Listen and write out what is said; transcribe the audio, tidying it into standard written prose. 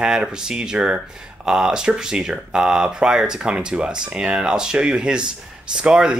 Had a procedure, a strip procedure, prior to coming to us, and I'll show you his scar that